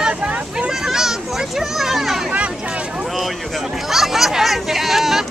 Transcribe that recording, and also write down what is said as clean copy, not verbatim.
We went around four times. No, you haven't. Yeah.